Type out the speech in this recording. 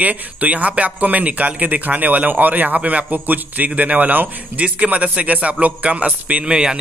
तो यहाँ पे आपको मैं निकाल के दिखाने वाला हूँ और यहाँ पे मैं आपको कुछ ट्रिक देने वाला हूँ जिसकी मदद से गाइस आप लोग कम स्पिन में यानी।